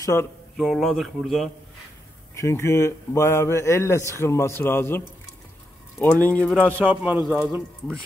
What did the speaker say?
Zorladık burada. Çünkü bayağı bir elle sıkılması lazım. O lingi biraz şey yapmanız lazım. Bu